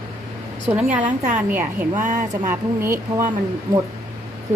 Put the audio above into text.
ส่วนน้ำยาล้างจานเนี่ยเห็นว่าจะมาพรุ่งนี้เพราะว่ามันหมด